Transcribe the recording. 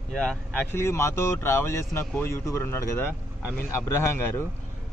Yeah, actually మాతో travel చేస్తున్న కో YouTuber ఉన్నాడు కదా, I mean Abraham గారు.